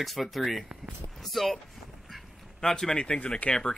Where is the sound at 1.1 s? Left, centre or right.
Centre.